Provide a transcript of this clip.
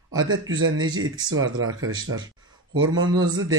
Adet düzenleyici etkisi vardır arkadaşlar. Hormonlarınızı